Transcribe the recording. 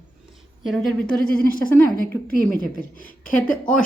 ওটার ভিতরে যে জিনিসটা আছে না, ওটা একটু ক্রিমি টাইপের, খেতে।